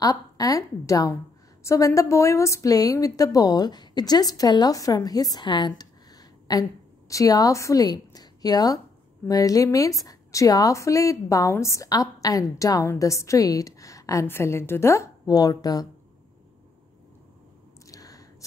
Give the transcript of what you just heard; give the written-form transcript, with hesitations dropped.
Up and down. So when the boy was playing with the ball, it just fell off from his hand. And cheerfully, here merrily means cheerfully, it bounced up and down the street and fell into the water.